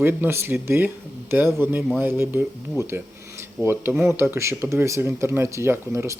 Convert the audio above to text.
Видно сліди, де вони мали би бути. От, тому також ще подивився в інтернеті, як вони.